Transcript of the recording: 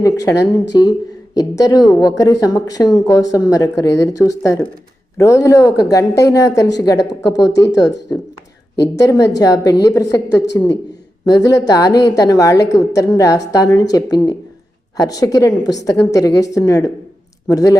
క్షణం నుంచి ఇద్దరూ ఒకరి సమక్షం కోసం మరొకరు ఎదురు చూస్తారు. రోజులో ఒక గంటైనా కలిసి గడపకపోతే తోచదు. ఇద్దరి మధ్య పెళ్లి ప్రసక్తి వచ్చింది. మృదుల తానే తన వాళ్ళకి ఉత్తరం రాస్తానని చెప్పింది. హర్షకిరణ్ పుస్తకం తిరిగేస్తున్నాడు. మృదుల.